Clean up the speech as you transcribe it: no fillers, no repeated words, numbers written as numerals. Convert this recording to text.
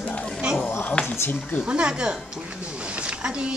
哇，好几千个。我那个，啊你。